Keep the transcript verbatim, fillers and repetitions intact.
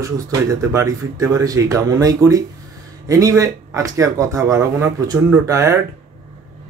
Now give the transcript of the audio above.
সুস্থ হয়ে যাতে বাড়ি ফিরতে পারে সেই কামনাই করি। এনিওয়ে, আজকে আর কথা বাড়াবো না, প্রচণ্ড টায়ার্ড।